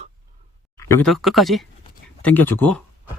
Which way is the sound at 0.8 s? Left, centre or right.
Centre.